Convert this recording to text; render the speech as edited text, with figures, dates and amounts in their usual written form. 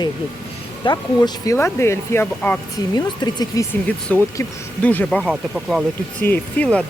Також Філадельфія в акції мінус 38%. Дуже багато поклали тут цієї Філадельфії.